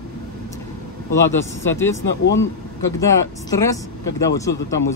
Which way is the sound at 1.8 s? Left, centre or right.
Centre.